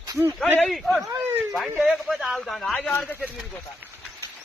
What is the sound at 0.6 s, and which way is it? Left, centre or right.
Speech, centre.